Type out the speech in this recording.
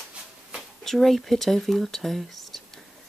Drape it over your toast.